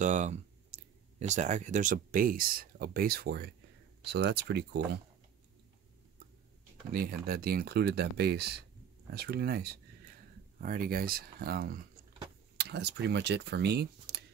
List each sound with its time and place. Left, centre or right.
0.0 s clicking: right
1.2 s speech: right
6.9 s speech: right